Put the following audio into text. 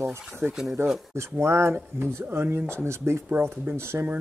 Sauce to thicken it up. This wine and these onions and this beef broth have been simmering.